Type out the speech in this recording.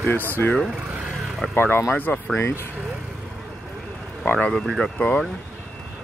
Desceu, vai parar mais à frente. Parada obrigatória.